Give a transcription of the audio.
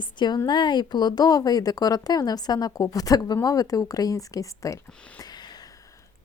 Їстівне, і плодове, і декоративне, все на купу, так би мовити, український стиль.